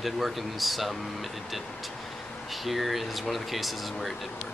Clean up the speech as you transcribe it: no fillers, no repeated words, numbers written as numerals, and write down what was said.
Did work and some it didn't. Here is one of the cases where it did work.